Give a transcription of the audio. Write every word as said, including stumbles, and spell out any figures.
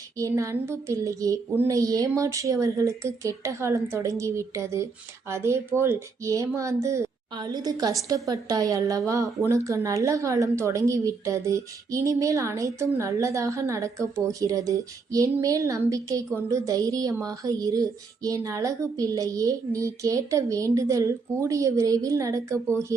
என் அன்பு பிள்ளையே, உன்னை ஏமாற்றியவர்களுக்கு கெட்ட காலம் தொடங்கிவிட்டது. அதேபோல் ஏமாந்து அழுது கஷ்டப்பட்டாய் அல்லவா, உனக்கு நல்ல காலம் தொடங்கிவிட்டது. இனிமேல் அனைத்தும் நல்லதாக நடக்கப் போகிறது. என் மேல் நம்பிக்கை கொண்டு தைரியமாக இரு. என் அழகு பிள்ளையே, நீ கேட்ட வேண்டுதல் கூடிய விரைவில் நடக்கப் போகிறது.